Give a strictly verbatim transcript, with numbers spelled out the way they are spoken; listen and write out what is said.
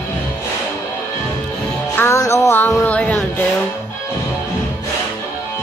I don't know what I'm really gonna do.